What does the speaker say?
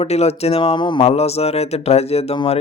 వచ్చింది మామ. మళ్ళీసారి అయితే ట్రై చేద్దాం మరి.